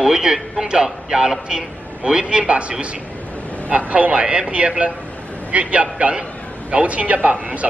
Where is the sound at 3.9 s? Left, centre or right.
Right.